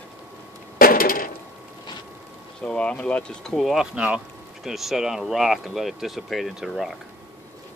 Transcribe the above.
So I'm going to let this cool off now. I'm just going to set it on a rock and let it dissipate into the rock.